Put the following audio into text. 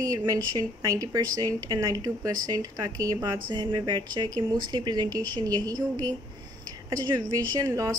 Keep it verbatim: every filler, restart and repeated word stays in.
Mention ninety percent and ninety two percent ताकि ये बात जहन में बैठ जाए कि मोस्टली प्रेजेंटेशन यही होगी। अच्छा, जो विजन लॉस।